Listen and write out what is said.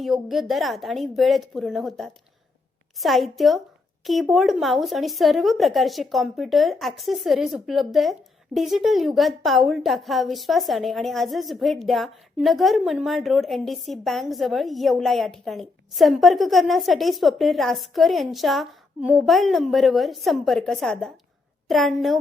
योग्य दरात आणि वेळेत पूर्ण होतात. साहित्य, कीबोर्ड, माऊस आणि सर्व प्रकारचे कॉम्प्युटर ॲक्सेसरीज उपलब्ध आहे. डिजिटल युगात पाऊल टाका विश्वासाने आणि आजच भेट द्या Nagar Manmad road, NDC bank जवळ, येवला या ठिकाणी. संपर्क करण्यासाठी स्वप्नील रासकर यांच्या मोबाईल नंबरवर संपर्क साधा, 93.